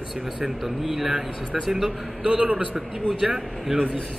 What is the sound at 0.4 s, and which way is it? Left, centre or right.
A man's voice, centre.